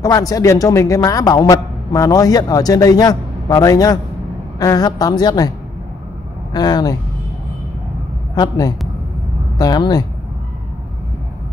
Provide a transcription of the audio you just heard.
Các bạn sẽ điền cho mình cái mã bảo mật mà nó hiện ở trên đây nhá. Vào đây nhá. AH8Z này, A này, H này, 8 này.